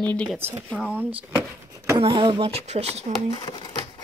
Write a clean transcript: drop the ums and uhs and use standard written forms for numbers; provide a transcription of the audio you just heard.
Need to get Seth Rollins, and I have a bunch of Christmas money.